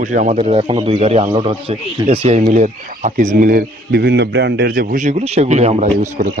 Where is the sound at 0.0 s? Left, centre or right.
Right.